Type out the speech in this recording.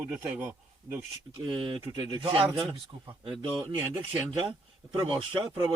Do tego, tutaj do księdza. Arcybiskupa. Nie, do księdza, proboszcza.